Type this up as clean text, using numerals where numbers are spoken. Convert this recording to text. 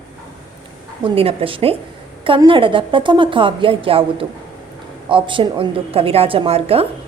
ಮುಂದಿನ ಪ್ರಶ್ನೆ, ಕನ್ನಡದ ಪ್ರಥಮ ಕಾವ್ಯ ಯಾವುದು? ಆಪ್ಷನ್ 1 ಕವಿರಾಜ ಮಾರ್ಗ.